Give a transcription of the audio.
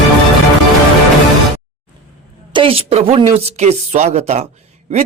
ತೇಜ್ ಪ್ರಭು ನ್ಯೂಸ್ಗೆ ಸ್ವಾಗತ.